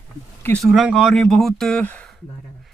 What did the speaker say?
कि सुरंग और ही बहुत।